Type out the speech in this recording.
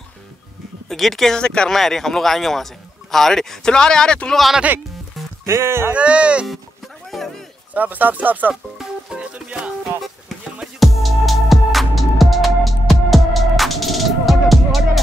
Git कैसे से करना है रे, हम लोग आएंगे वहाँ से। हाँ रेडी, चलो आ रहे तुम लोग आना ठीक। अरे सब सब सब सब।